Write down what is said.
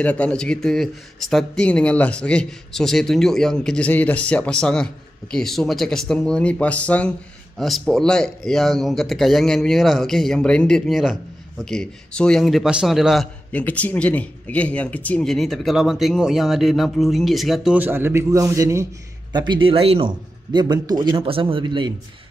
Dah tak nak cerita starting dengan last. Okay, so saya tunjuk yang kerja saya dah siap pasang lah. Okay, so macam customer ni pasang spotlight yang orang kata kayangan punya lah. Okay, yang branded punya lah. Okay, so yang dia pasang adalah yang kecil macam ni. Okay, yang kecil macam ni. Tapi kalau abang tengok yang ada RM60, 100, lebih kurang macam ni. Tapi dia lain tau. Dia bentuk je nampak sama tapi dia lain.